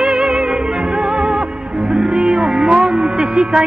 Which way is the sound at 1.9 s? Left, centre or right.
Centre.